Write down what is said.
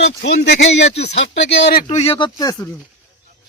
Phone দেখেই যাচ্ছ, সাপটাকে আর একটু ইয়ে করতে শুরু।